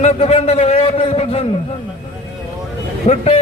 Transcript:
ഞങ്ങൾക്ക് വേണ്ടത് old age pension.